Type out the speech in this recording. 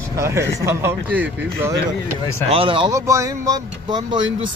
آره، سلام، کیفی؟ آره آقا، با این دوست.